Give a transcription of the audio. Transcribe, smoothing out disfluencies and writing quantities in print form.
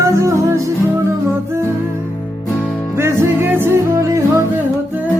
আজও হাসি কোনো মতে, বেঁচে গেছি বলি হতে হতে।